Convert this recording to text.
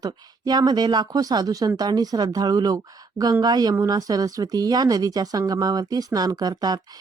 यामध्ये लाखो साधू संत आणि श्रद्धाळू लोक गंगा, यमुना, सरस्वती या नदीच्या संगमावरती स्नान करतात.